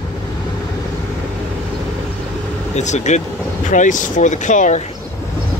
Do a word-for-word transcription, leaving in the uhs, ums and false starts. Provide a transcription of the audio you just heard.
It's a good price for the car.